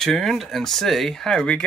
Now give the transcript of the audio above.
Tuned and see how we go.